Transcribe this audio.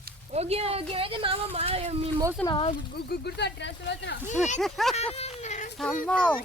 Okay okay, అయితే మామ మేము మోస్తున్నా గుర్తు. అమ్మో.